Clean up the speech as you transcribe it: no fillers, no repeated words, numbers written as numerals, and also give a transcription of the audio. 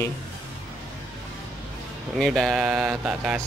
Ini udah tak kasih.